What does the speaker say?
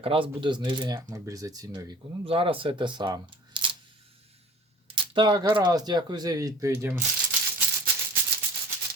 Якраз буде зниження мобілізаційного віку. Ну, зараз все те саме. Так, гаразд, дякую за відповіді.